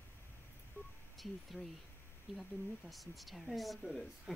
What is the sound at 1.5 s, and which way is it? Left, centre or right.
Speech, centre.